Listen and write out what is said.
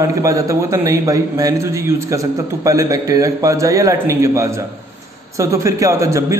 के पास जाता है, वो कहता नहीं भाई मैं नहीं तुझे यूज कर सकता, तू पहले बैक्टीरिया के पास जा या लाइटनिंग के पास जा। सो तो फिर क्या होता है, जब भी